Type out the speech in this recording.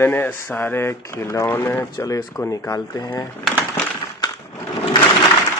इतने सारे खिलौने, चलो इसको निकालते हैं।